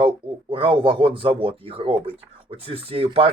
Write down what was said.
Уралвагонзавод їх робить. Оцю з цією партією.